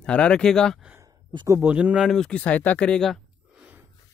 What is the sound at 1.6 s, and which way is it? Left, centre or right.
Speech, centre.